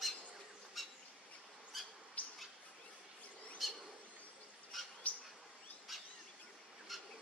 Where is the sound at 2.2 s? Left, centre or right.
Left.